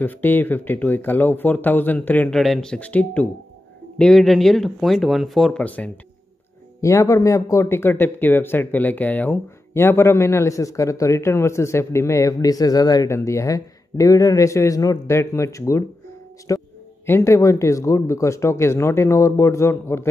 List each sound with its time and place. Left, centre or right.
0.0 s speech: left
2.3 s speech: centre
2.6 s speech: centre
2.9 s speech: left
4.0 s speech: centre
5.5 s speech: left
6.8 s speech: left
7.7 s speech: left
9.8 s speech: left
13.1 s speech: left
16.5 s a sound: left
17.2 s speech: left